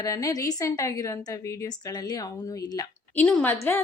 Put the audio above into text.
Recent ಆಗಿರುವಂಥ ವೀಡಿಯೋಸ್ಗಳಲ್ಲಿ ಅವನು ಇಲ್ಲ. ಇನ್ನು ಮದುವೆ.